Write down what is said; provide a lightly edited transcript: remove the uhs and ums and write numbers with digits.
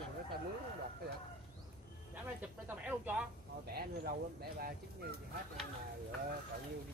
Nó sao mướn được cái được. Dám đây chụp đây tao bẻ luôn cho. Thôi bẻ nó lâu lắm, bẻ ba chiếc gì hết mà lựa còn nhiêu.